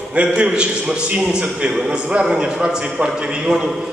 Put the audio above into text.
Не дивлячись на всі ініціативи, на звернення фракції партії регіонів.